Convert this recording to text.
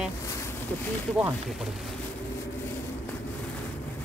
今日ピースご飯しよう、これ。